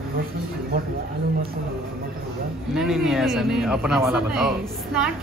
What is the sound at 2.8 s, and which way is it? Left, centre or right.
A man's voice, centre.